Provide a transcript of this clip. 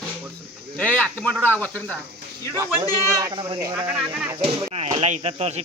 ಏ ಅತ್ತಿ ಮಾಡೋಡ ಒತ್ತರಿಂದ. ಎಲ್ಲ ಇದ ತೋರಿಸಿ.